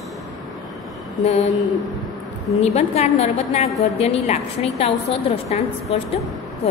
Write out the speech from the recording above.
નિબંધકાર નર્મદના ગદ્યની લાક્ષણિકતાઓ સદ્રષ્ટાંત સ્પષ્ટ.